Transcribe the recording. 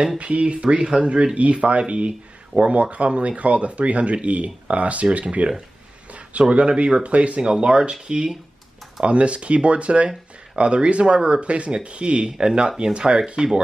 NP300 E5E, or more commonly called the 300E series computer. So we're going to be replacing a large key on this keyboard today. The reason why we're replacing a key and not the entire keyboard